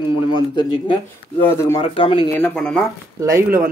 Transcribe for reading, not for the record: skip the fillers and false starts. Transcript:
மூலிமா வந்து தெரிஞ்சுக்கங்க. ஸோ அதுக்கு மறக்காமல் நீங்கள் என்ன பண்ணணும்னா லைவில் வந்து.